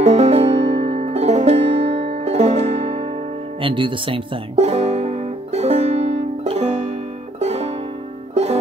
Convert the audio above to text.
And do the same thing.